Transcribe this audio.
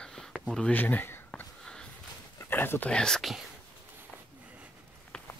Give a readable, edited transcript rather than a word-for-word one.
Od Věžiny. Je to tady hezký.